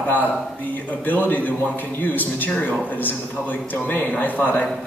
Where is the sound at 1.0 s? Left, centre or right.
Left.